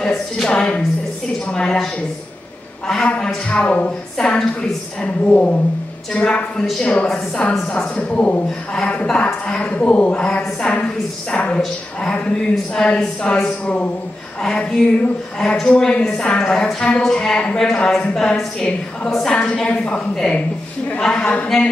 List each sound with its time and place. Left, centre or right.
0.0 s a woman's voice: centre
3.4 s a woman's voice: left
5.0 s a woman's voice: left
7.4 s a woman's voice: centre
7.7 s a woman's voice: left
10.1 s a woman's voice: centre
21.5 s speech: centre